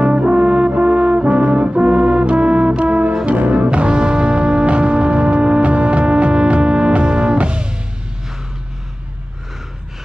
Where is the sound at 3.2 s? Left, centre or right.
Right.